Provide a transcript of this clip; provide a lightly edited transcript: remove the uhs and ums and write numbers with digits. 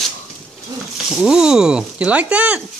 Ooh, you like that?